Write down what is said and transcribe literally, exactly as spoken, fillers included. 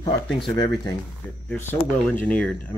Epoch thinks of everything. They're so well engineered. I